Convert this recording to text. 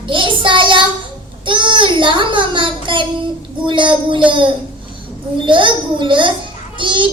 Adik saya telah memakan gula-gula. Gula-gula.